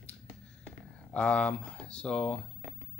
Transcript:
So.